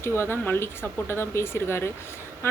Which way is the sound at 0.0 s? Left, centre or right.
Left.